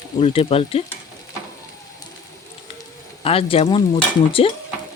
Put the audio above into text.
উল্টে পাল্টে। আর যেমন মুচমুচে।